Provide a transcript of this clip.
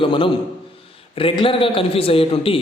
మనం రెగ్యులర్గా కన్ఫ్యూజ్ అయ్యేటువంటి